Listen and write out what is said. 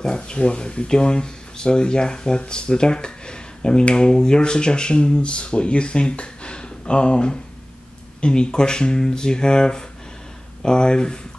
That's what I'd be doing. So yeah, that's the deck. Let me know your suggestions, what you think, any questions you have. I've